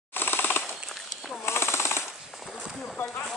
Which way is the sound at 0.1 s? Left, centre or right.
Left.